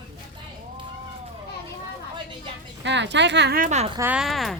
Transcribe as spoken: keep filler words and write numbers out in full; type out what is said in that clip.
ค่ะใช่ค่ะห้าบาทค่ะ